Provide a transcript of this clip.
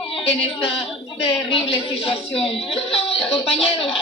En esta terrible situación. Compañeros.